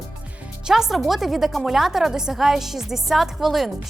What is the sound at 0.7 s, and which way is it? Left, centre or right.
A woman's voice, centre.